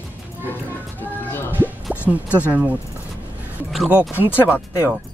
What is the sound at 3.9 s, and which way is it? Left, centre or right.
Speech, centre.